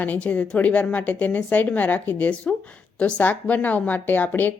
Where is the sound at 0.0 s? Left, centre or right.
Left.